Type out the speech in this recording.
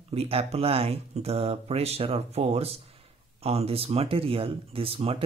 We apply the pressure or force on this material,